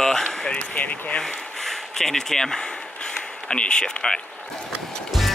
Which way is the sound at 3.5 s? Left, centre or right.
Centre.